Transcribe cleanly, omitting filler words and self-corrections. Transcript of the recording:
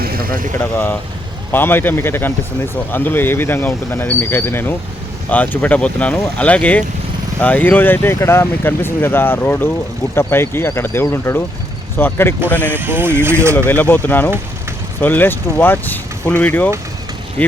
సంబంధించినటువంటి ఇక్కడ ఒక పాము అయితే మీకైతే కనిపిస్తుంది. సో అందులో ఏ విధంగా ఉంటుంది అనేది మీకైతే నేను చూపెట్టబోతున్నాను. అలాగే ఈరోజు అయితే ఇక్కడ మీకు కనిపిస్తుంది కదా ఆ రోడ్డు గుట్ట పైకి అక్కడ దేవుడు ఉంటాడు. సో అక్కడికి కూడా నేను ఇప్పుడు ఈ వీడియోలో వెళ్ళబోతున్నాను. So let's watch full video. ఈ